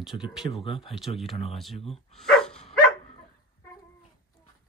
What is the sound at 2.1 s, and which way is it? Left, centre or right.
Dog, centre.